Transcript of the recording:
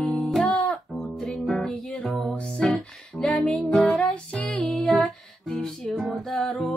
Утренние росы, для меня Россия, ты всего дороже.